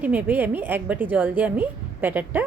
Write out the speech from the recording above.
মেপেই আমি এক বাটি জল দিয়ে আমি ব্যাটারটা।